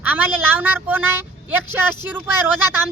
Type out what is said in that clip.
आम्हाला लावणार कोण आहे? 180 रुपये रोजात.